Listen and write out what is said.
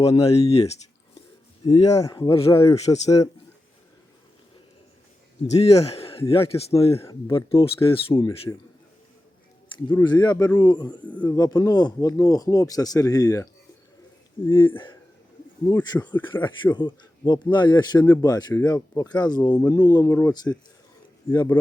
Вона і є. І я вважаю, що це дія якісної бартовської суміші. Друзі, я беру вапно в одного хлопця Сергія. І лучшого, кращого вапна я ще не бачив. Я показував у минулому році. Я брав.